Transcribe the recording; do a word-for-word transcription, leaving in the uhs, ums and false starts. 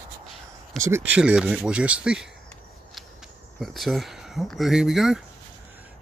It's a bit chillier than it was yesterday, but uh, oh, well, here we go.